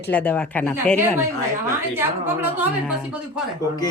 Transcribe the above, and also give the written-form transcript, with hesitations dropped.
એટલા દવાખાના ફેરવાના. પકડો તો આવે ને પછી બધું ફરે.